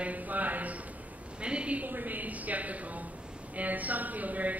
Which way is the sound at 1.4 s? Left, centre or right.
Right.